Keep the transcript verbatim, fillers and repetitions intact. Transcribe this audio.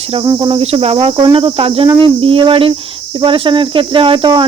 সেরকম কোনো কিছু ব্যবহার করি না। তো তার জন্য আমি বিয়েবাড়ির প্রিপারেশানের ক্ষেত্রে হয়তো।